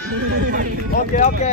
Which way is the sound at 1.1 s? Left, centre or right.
Left.